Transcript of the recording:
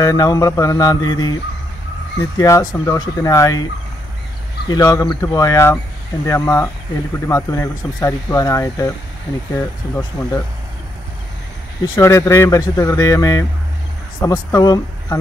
November 11-ാം തീയതി നിത്യ സന്തോഷത്തിനായി ഈ ലോകം വിട്ടുപോയ എന്റെ അമ്മ ഏലിക്കുട്ടി മാത്തുവിനെ കുറിച്ച് സംസാരിക്കുവാനായിട്ട് എനിക്ക് സന്തോഷമുണ്ട്. ഈശോയുടെ എത്രയും പരിശുദ്ധ ഹൃദയമേ, സമസ്തവും